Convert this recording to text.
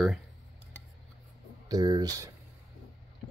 There's